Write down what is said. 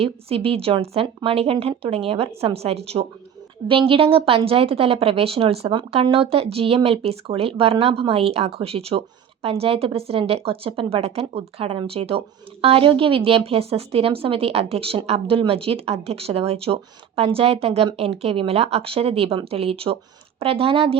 Sibi Johnson, Manikandan തുടങ്ങിയവർ സംസാരിച്ചു. വെങ്കിടങ്ങ് പഞ്ചായത്ത് തല പ്രവേശനോത്സവം കണ്ണോത്ത് GMLP സ്കൂളിൽ വർണ്ണാഭമായി ആഘോഷിച്ചു. പഞ്ചായത്ത് പ്രസിഡന്റ് കൊച്ചപ്പൻ വടക്കൻ ഉദ്ഘാടനം ചെയ്തു. ആരോഗ്യ വിദ്യാഭ്യാസ സ്ഥിരം സമിതി അധ്യക്ഷൻ അബ്ദുൽ മജീദ് അധ്യക്ഷത വഹിച്ചു. പഞ്ചായത്തംഗം NK Vimala അക്ഷരദീപം തെളിയിച്ചു. പ്രധാനാധ്യാപകൻ.